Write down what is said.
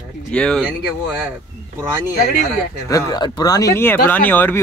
ये यानी कि वो है पुरानी है यार, पुरानी नहीं है, पुरानी और भी।